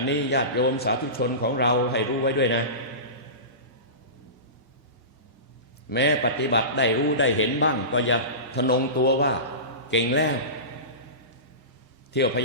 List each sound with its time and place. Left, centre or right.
0.1 s a man's voice: left
5.9 s a man's voice: left
12.1 s a man's voice: left